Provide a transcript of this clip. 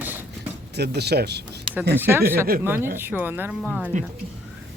Це дешевше. Це дешевше? Ну нічого, нормально.